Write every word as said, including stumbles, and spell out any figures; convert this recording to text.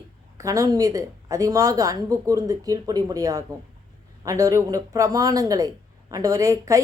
கணவன் மீது அதிகமாக அன்பு கூர்ந்து கீழ்ப்படியும்படியாகும். ஆண்டவரே, உம்முடைய பிரமாணங்களை ஆண்டவரே கை.